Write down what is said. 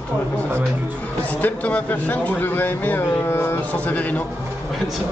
Pas mal du tout. Si t'aimes Thomas Fersen, tu devrais aimer Sanseverino.